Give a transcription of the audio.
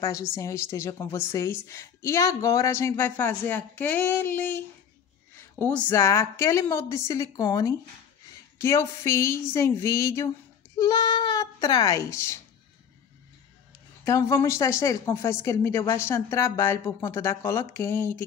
Paz do Senhor esteja com vocês. E agora a gente vai fazer usar aquele molde de silicone que eu fiz em vídeo lá atrás. Então, vamos testar ele. Confesso que ele me deu bastante trabalho por conta da cola quente.